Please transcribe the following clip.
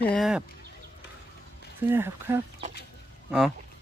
ซ่บ แซ่บครับ เอา